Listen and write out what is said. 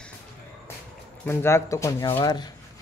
मजाक तो कोनी आवार।